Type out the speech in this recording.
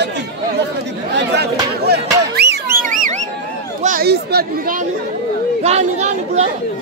Wewe hii spade ni gani? Gani gani bro?